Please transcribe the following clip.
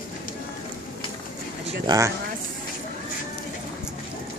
ありがとうございます。